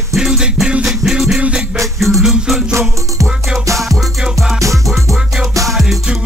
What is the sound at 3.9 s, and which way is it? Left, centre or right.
Music, centre.